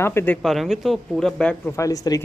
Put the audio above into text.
यहाँ पे देख पा रहे होंगे तो पूरा बैक प्रोफाइल इस तरीके।